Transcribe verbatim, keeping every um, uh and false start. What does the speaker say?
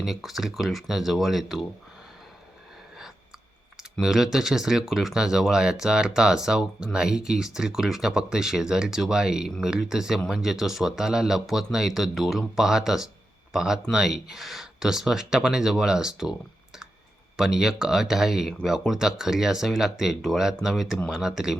श्रीकृष्ण जवळ येतो. मिरुतस्य श्रीकृष्णाजवळ याचा अर्थ असा नाही की श्रीकृष्ण फक्त शेजारीच उभा आहे. मिरुतस्य म्हणजे तो स्वतःला लपवत नाही, तो दुरून पाहत अस पाहत नाही, तो स्पष्टपणे जवळ असतो. पण एक अट आहे, व्याकुळता खरी असावी लागते, डोळ्यात नव्हे तर मनातली.